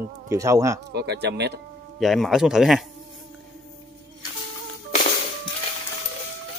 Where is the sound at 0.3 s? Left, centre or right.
Centre.